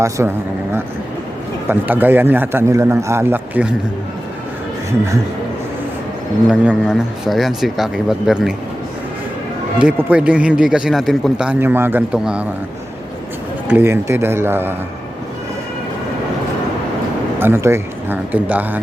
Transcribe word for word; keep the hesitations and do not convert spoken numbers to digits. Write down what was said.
Baso, mga pantagayan yata nila ng alak yun. Yun lang yung ano. So ayan si Kakibat Bernie. Hindi po pwedeng hindi kasi natin puntahan yung mga gantong ah, kliyente dahil ah, ano to eh, ah, tindahan.